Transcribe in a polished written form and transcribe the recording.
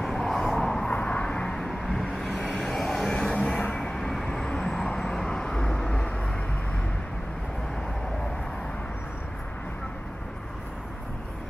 (no speech)